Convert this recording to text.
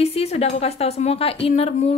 Isi sudah aku kasih tahu semua, Kak, inner.